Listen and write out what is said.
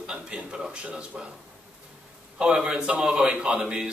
and paint production as well. However, in some of our economies,